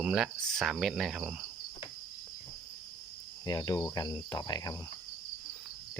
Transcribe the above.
มละ3 เม็ดนะครับผม เดี๋ยวดูกันต่อไปครับผม